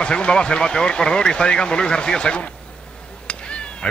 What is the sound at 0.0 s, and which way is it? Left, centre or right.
Speech, left.